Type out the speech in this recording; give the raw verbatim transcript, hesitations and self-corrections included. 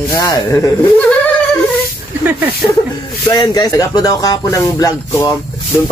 So ayan guys, nag-upload ako kahapon ng vlog ko. Doon.